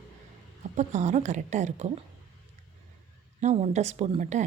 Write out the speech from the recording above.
அப்போ காரம் கரெக்டாக இருக்கும். நான் 1.5 ஸ்பூன் மட்டும்.